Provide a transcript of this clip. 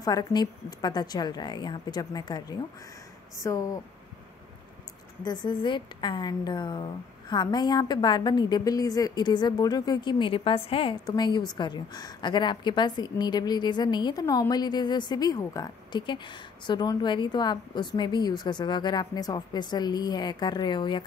फ़र्क नहीं पता चल रहा है यहाँ पे जब मैं कर रही हूँ। So this is it. And हाँ, मैं यहाँ पे बार बार नीडेबल इरेज़र बोल रही हूँ क्योंकि मेरे पास है तो मैं यूज़ कर रही हूँ। अगर आपके पास नीडेबल इरेज़र नहीं है तो नॉर्मल इरेज़र से भी होगा, ठीक है। So don't worry, तो आप उसमें भी यूज़ कर सकते हो। अगर आपने सॉफ्ट पेस्टल ली है, कर रहे हो या।